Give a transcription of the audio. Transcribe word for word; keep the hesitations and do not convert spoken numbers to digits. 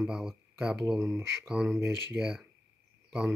Bağlı qəbul olunmuş qanunvericiliyə, qanun.